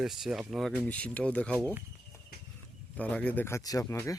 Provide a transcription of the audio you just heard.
এসছে, আপনাকে মেশিনটাও দেখাবো, তার আগে দেখাচ্ছি আপনাকে।